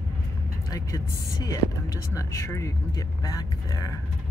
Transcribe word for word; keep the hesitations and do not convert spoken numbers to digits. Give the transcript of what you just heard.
I could see it. I'm just not sure you can get back there.